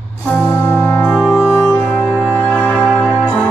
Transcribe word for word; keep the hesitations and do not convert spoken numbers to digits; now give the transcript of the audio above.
(no speech)